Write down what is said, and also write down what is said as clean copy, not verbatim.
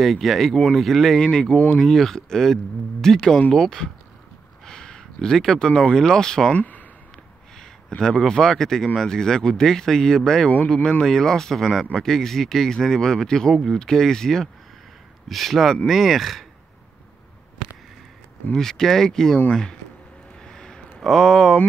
Kijk, ja, ik woon in Geleen, ik woon hier die kant op. Dus ik heb daar nou geen last van. Dat heb ik al vaker tegen mensen gezegd. Hoe dichter je hierbij woont, hoe minder je last ervan hebt. Maar kijk eens hier, kijk eens naar wat die rook doet. Kijk eens hier. Die slaat neer. Moet eens kijken, jongen. Oh,